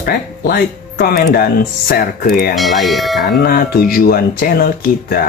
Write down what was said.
Subscribe, like, komen, dan share ke yang lain, karena tujuan channel kita.